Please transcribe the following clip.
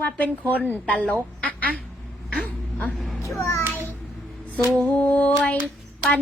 ว่าเป็นคนตลกอะอะ อะอะ ช่วย สวยปาน